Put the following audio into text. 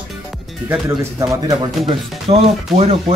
Fíjate lo que es esta matera, por ejemplo, es todo cuero, cuero.